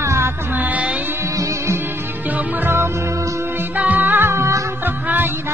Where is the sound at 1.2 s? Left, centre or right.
Right.